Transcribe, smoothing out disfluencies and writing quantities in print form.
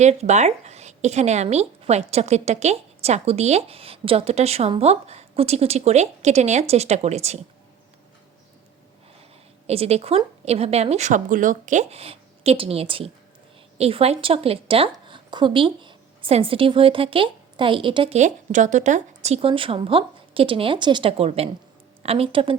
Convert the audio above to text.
বার এখানে আমি হোয়াইট চকলেটটাকে চাকু দিয়ে যতটা সম্ভব কুচি কুচি করে কেটে নেওয়ার চেষ্টা করেছি। এই যে দেখুন, এভাবে আমি সবগুলোকে কেটে নিয়েছি। এই হোয়াইট চকলেটটা খুবই সেন্সিটিভ হয়ে থাকে, তাই এটাকে যতটা চিকন সম্ভব কেটে নেওয়ার চেষ্টা করবেন। আমি একটু আপনাদের